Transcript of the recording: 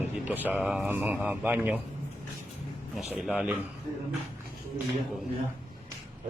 Dito sa mga banyo, nasa ilalim. Doon.